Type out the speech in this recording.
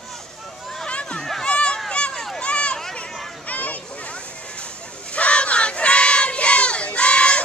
Come on, crowd, yell it loud.